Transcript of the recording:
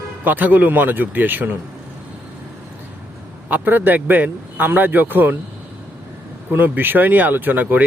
কথাগুলো মনোযোগ দিয়ে শুনুন। আপনারা দেখবেন, আমরা যখন কোনো বিষয় নিয়ে আলোচনা করি।